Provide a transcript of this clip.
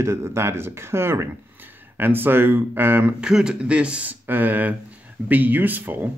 That that is occurring. And so could this be useful?